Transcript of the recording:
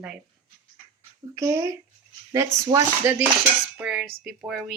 Life. Okay, let's wash the dishes first before we